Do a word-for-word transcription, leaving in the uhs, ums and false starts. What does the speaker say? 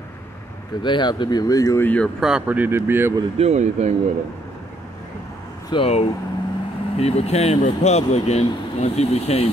'Cause they have to be legally your property to be able to do anything with them. So he became Republican once he became